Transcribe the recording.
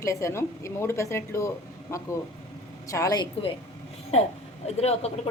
వేసాను. ఈ 3 పెసరట్లు మాకు చాలా ఎక్కువే. ఇద్దరు ఒక్కొక్కటి.